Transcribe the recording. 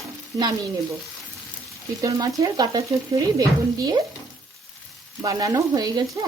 নামিয়ে নেব। চিতল মাছের কাটা চচ্চড়ি বেগুন দিয়ে বানানো হয়ে গেছে।